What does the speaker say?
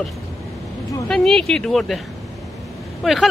ད་གཉིས་ཀྱིས་འགྲོ་བར་དེ། ཝེ་ཁ།